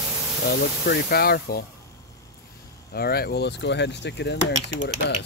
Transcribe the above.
Looks pretty powerful. All right, well, let's go ahead and stick it in there and see what it does.